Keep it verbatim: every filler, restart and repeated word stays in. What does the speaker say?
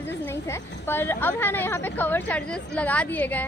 नहीं थे, पर अब है ना यहाँ पे कवर चार्जेस लगा दिए गए।